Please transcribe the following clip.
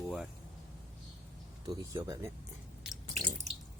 ตัวเขียวๆแบบเนี้ย